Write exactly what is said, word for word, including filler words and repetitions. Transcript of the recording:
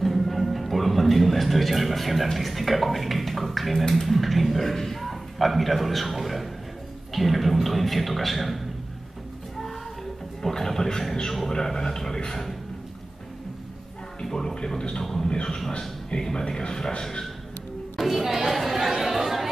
Pollock mantiene una estrecha relación artística con el crítico Clement Greenberg, admirador de su obra, quien le preguntó en cierta ocasión: ¿por qué no aparece en su obra la naturaleza? Y Pollock le contestó con una de sus más enigmáticas frases.